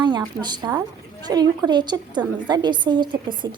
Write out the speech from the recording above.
Yapmışlar. Şöyle yukarıya çıktığımızda bir seyir tepesi.